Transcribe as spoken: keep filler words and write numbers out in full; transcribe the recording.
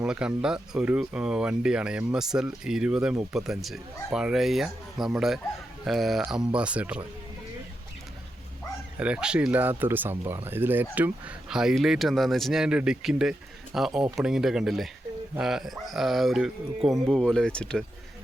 നമ്മൾ കണ്ട ഒരു ഏഹ്, വണ്ടിയാണ് M S L ഇരുപത് മുപ്പത്തഞ്ച്, പഴയ നമ്മുടെ അംബാസഡർ. രക്ഷയില്ലാത്തൊരു സംഭവമാണ്. ഇതിലേറ്റവും ഹൈലൈറ്റ് എന്താണെന്ന് വെച്ച് കഴിഞ്ഞാൽ അതിന്റെ ഡിക്കിന്റെ ആ ഓപ്പണിങ്ങിന്റെ കണ്ടില്ലേ, ആ ആ ഒരു കൊമ്പ് പോലെ വെച്ചിട്ട്.